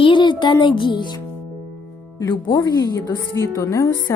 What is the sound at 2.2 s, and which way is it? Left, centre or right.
Speech, centre.